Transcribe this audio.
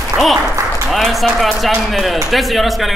どうも、前坂チャンネルです。よろしくお願